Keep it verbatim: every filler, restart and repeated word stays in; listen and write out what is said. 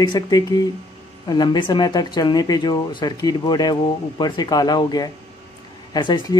देख सकते हैं कि लंबे समय तक चलने पे जो सर्किट बोर्ड है वो ऊपर से काला हो गया है। ऐसा इसलिए।